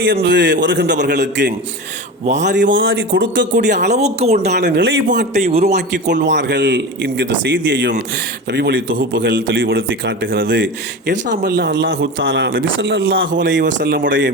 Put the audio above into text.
என்று வருகின்றவர்களுக்கு வாரி வாரி கொடுக்கக்கூடிய அளவுக்கு உண்டான நிலைப்பாட்டை உருவாக்கி கொள்வார்கள் என்கின்ற செய்தியையும் நபிமொழி தொகுப்புகள் தெளிவுபடுத்தி காட்டுகிறது. எல்லாம் வல்ல அல்லாஹு தாலா நபி ஸல்லல்லாஹு அலைஹி வஸல்லமுடைய